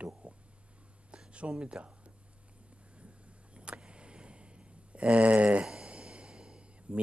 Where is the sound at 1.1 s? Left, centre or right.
Right.